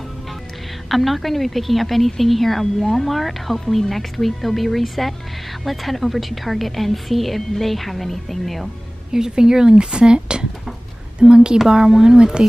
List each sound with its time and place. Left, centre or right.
0.8 s a woman's voice: centre
9.1 s speech: right
11.9 s speech: centre
12.4 s speech: right